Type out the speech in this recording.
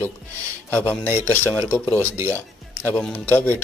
अब हमने एक कस्टमर को परोस दिया, अब हम उनका वेट।